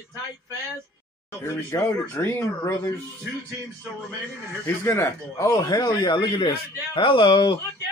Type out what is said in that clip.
Tight, fast. Here we go, the Green Brothers. Two teams still remaining, and he's gonna. Oh hell yeah! Look at this. Hello.